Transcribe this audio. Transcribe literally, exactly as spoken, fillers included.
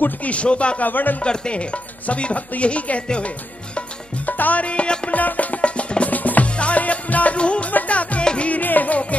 मुकुट की शोभा का वर्णन करते हैं। सभी भक्त यही कहते हुए, तारे अपना तारे अपना रूप बटा के हीरे हो।